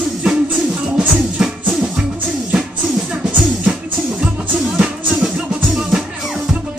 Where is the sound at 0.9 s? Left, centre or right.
Centre.